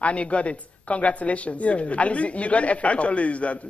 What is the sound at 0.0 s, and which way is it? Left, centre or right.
A man's voice, left.